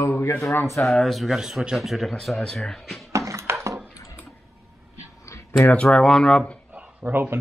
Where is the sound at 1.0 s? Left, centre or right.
Centre.